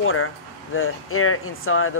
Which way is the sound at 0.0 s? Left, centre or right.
Left.